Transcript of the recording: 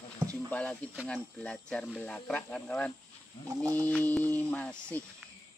Jumpa lagi dengan Belajar Mblakrak, kawan-kawan. Ini masih.